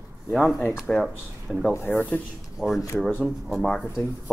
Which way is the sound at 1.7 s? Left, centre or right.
Left.